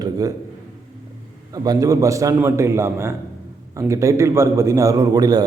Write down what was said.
இருக்குது. Panjappur bus stand மட்டும் இல்லாமல் அங்கே டைட்டில் பார்க் பார்த்திங்கன்னா 600 கோடியில்.